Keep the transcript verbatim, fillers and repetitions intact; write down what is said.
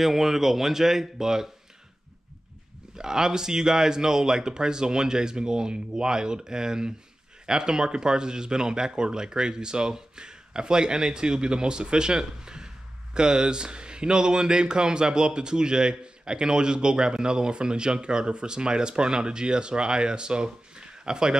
Wanted to go one J, but obviously you guys know like the prices of one J has been going wild, and aftermarket parts has just been on back order like crazy. So I feel like N A T will be the most efficient, because you know the one day comes I blow up the two J, I can always just go grab another one from the junkyard or for somebody that's parting out a G S or I S. So I feel like that.